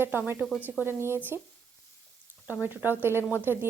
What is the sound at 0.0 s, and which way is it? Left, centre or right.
Speech, right.